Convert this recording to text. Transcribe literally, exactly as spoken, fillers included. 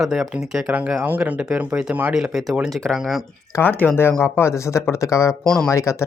அப்படின்னு கேட்குறாங்க. அவங்க ரெண்டு பேரும் போய்ட்டு மாடியில் போய்ட்டு ஒளிஞ்சிக்கிறாங்க. கார்த்தி வந்து அவங்க அப்பா திசை திருப்புறதுக்காக பூனை மாதிரி கத்துறாங்க.